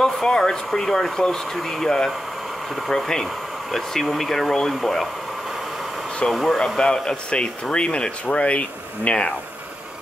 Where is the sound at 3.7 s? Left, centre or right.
Centre.